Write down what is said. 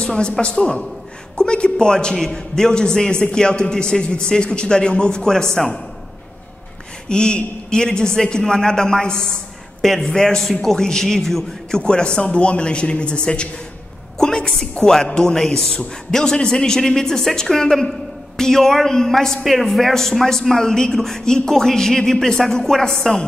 Mas, pastor, como é que pode Deus dizer em Ezequiel 36, 26 que eu te daria um novo coração? E ele dizer que não há nada mais perverso, incorrigível que o coração do homem, lá em Jeremias 17. Como é que se coaduna isso? Deus está dizendo em Jeremias 17 que não há nada pior, mais perverso, mais maligno, incorrigível, imprestável o coração.